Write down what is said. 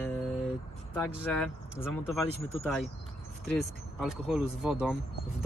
Także zamontowaliśmy tutaj wtrysk alkoholu z wodą.